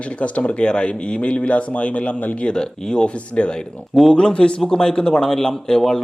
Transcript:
Customer കെയറായും email വിലാസമായും എല്ലാം നൽകിയത് ഈ ഓഫീസിന്റേതായിരുന്നു. ഗൂഗിളും ഫേസ്ബുക്കും അയക്കുന്ന പണമെല്ലാം എവാൾഡ്.